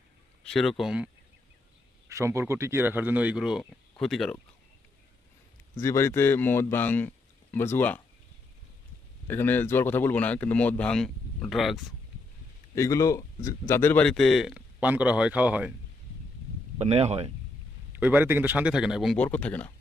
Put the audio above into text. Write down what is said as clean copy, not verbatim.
সেরকম সম্পর্ক টিকিয়ে রাখার জন্য এইগুলো ক্ষতিকারক। যে বাড়িতে মদ, ভাং বা জুয়া, এখানে জুয়ার কথা বলবো না, কিন্তু মদ, ভাং, ড্রাগস, এইগুলো যাদের বাড়িতে পান করা হয়, খাওয়া হয় বা নেওয়া হয়, ওই বাড়িতে কিন্তু শান্তি থাকে না এবং বরকত থাকে না।